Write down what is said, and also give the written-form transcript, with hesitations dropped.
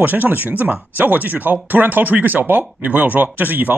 我身上的裙子吗？小伙继续掏，突然掏出一个小包。女朋友说这是以防。